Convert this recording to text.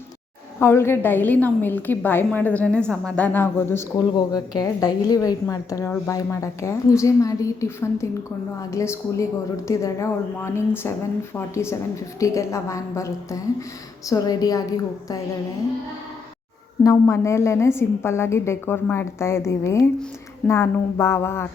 ಅವಳಿಗೆ ಡೈಲಿ ನಮ್ಮ ಮಿಲ್ಕಿ ಬಾಯ್ ಮಾಡಿದ್ರೇ ಸಮಾಧಾನ ಆಗೋದು ಸ್ಕೂಲ್ಗೆ ಹೋಗೋಕ್ಕೆ. ಡೈಲಿ ವೆಯ್ಟ್ ಮಾಡ್ತಾಳೆ ಅವಳು ಬಾಯ್ ಮಾಡೋಕ್ಕೆ. ಪೂಜೆ ಮಾಡಿ ಟಿಫನ್ ತಿನ್ಕೊಂಡು ಆಗಲೇ ಸ್ಕೂಲಿಗೆ ಹೊರಡ್ತಿದ್ದಾಳೆ ಅವಳು. ಮಾರ್ನಿಂಗ್ 7:40, 7:50ಗೆಲ್ಲ ವ್ಯಾನ್ ಬರುತ್ತೆ. ಸೊ ರೆಡಿಯಾಗಿ ಹೋಗ್ತಾ ಇದ್ದಾಳೆ. ನಾವು ಮನೆಯಲ್ಲೇ ಸಿಂಪಲ್ಲಾಗಿ ಡೆಕೋರ್ ಮಾಡ್ತಾ ಇದ್ದೀವಿ, ನಾನು, ಭಾವ.